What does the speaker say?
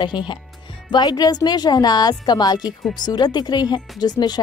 रहे हैं। White dress में शहनाज कमाल की खूबसूरत दिख रही हैं, जिसमें।